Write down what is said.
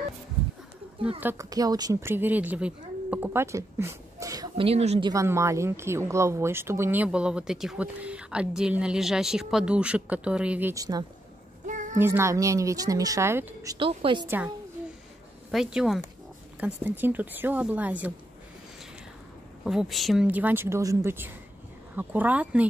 Но так как я очень привередливый покупатель, мне нужен диван маленький, угловой, чтобы не было вот этих вот отдельно лежащих подушек, которые вечно, не знаю, мне они вечно мешают. Что, Костя? Пойдем. Константин тут все облазил. В общем, диванчик должен быть аккуратный.